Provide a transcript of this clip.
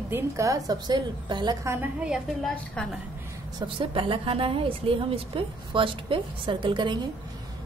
दिन का सबसे पहला खाना है या फिर लास्ट खाना है? सबसे पहला खाना है, इसलिए हम इस पे फर्स्ट पे सर्कल करेंगे।